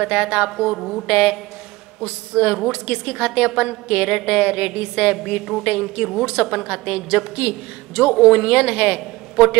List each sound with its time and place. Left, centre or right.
0.0 s a woman's voice: right
0.7 s a woman's voice: centre
1.0 s a woman's voice: centre